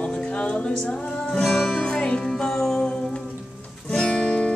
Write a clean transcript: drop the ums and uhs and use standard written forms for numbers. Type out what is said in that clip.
All the colors of the rainbow.